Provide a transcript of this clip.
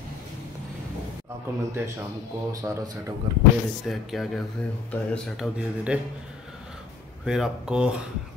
आपको मिलते हैं शाम को, सारा सेटअप करके देखते हैं क्या कैसे होता है सेटअप धीरे धीरे। फिर आपको।